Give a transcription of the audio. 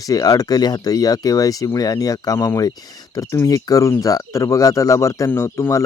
अडकले आहात या KYCमुळे आणि या कामामुळे, तर तुम्ही हे करून जा. तर बघा आता लाभार्थ्यांनो, तुम्हाला.